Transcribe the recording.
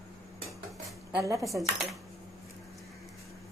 நல்லா பிசைஞ்சிக்கலாம்.